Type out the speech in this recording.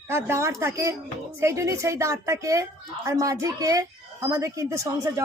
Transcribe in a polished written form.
তার দাঁড় থাকে, সেই জন্যই সেই দাঁড়টাকে আর মাঝিকে আমাদের কিন্তু সংসার।